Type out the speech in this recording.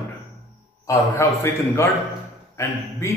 Or have faith in God and be.